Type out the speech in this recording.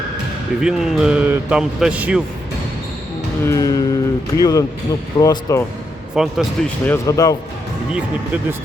І він там тащив Клівленд, ну, просто фантастично. Я згадав їхній 50.